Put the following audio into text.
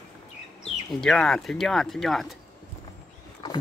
Идет, идет, идет.